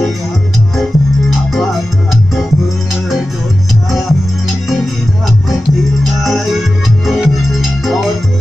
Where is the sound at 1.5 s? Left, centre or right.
Centre.